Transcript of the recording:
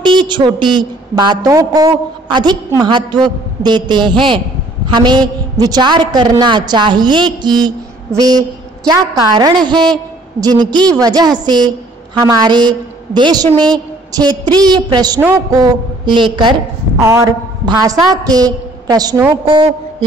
छोटी छोटी बातों को अधिक महत्व देते हैं। हमें विचार करना चाहिए कि वे क्या कारण हैं जिनकी वजह से हमारे देश में क्षेत्रीय प्रश्नों को लेकर और भाषा के प्रश्नों को।